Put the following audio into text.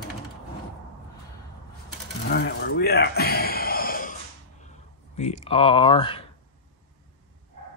All right, where are we at? We are.